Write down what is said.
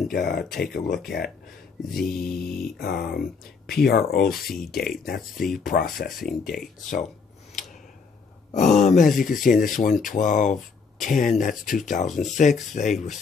Take a look at the PROC date. That's the processing date. So, as you can see in this one, 12/10, that's 2006. They